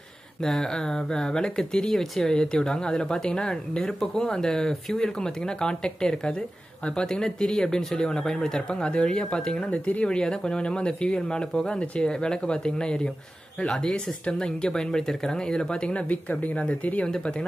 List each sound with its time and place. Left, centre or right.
0.4 s speech: centre
2.3 s speech: centre
9.7 s speech: left
10.1 s speech: centre
16.1 s speech: left